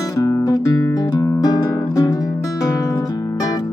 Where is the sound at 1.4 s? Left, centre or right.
Left.